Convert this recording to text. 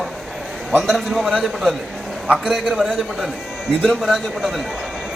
വന്ദനം സിനിമ പരാജയപ്പെട്ടതല്ലേ? അക്കരെ അക്കരെ പരാജയപ്പെട്ടതല്ലേ? മിഥുനം പരാജയപ്പെട്ടതല്ലേ?